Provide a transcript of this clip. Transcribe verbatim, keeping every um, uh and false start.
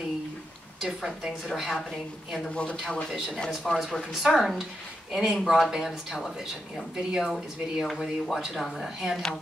The different things that are happening in the world of television. And as far as we're concerned, anything broadband is television. You know, video is video, whether you watch it on a handheld.